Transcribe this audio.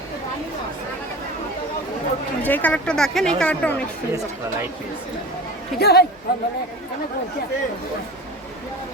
যে কালারটা দেখেন, এই কালারটা অনেক সুন্দর। Paste colour, light paste. ঠিক আছে।